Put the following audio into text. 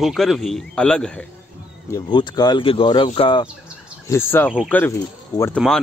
होकर भी अलग है। ये भूतकाल के गौरव का हिस्सा होकर भी वर्तमान।